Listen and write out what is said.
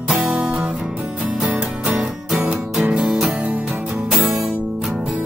(no speech)